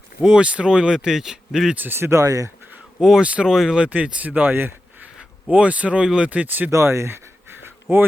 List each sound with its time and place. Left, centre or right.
0.2 s speech: centre
1.7 s speech: right
2.0 s speech: right
3.0 s speech: centre
3.8 s speech: centre
5.5 s speech: centre
6.7 s speech: right